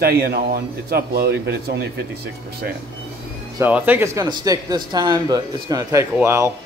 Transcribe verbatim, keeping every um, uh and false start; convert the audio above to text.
Staying on. It's uploading, but it's only fifty-six percent. So I think it's gonna stick this time, but it's gonna take a while.